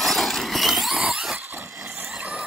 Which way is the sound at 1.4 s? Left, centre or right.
Right.